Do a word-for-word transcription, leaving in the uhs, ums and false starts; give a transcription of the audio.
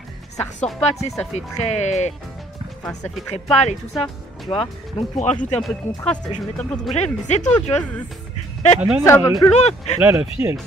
Ça ressort pas, tu sais, ça fait très... Enfin, ça fait très pâle et tout ça, tu vois. Donc pour rajouter un peu de contraste, je vais mettre un peu de rouge à lèvres, mais c'est tout, tu vois. Ça Ah non, non, là, va plus loin. Là, la fille, elle.